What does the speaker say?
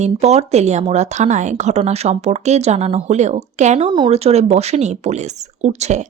দিন পর তেলিয়ামুড়া থানায় ঘটনা সম্পর্কে জানানো হলেও কেন নড়েচড়ে বসেনি পুলিশ, উঠছে।